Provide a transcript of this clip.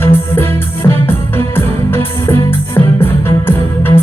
(no speech)